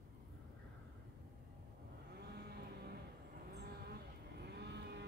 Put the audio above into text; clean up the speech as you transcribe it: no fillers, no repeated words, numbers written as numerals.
(no speech)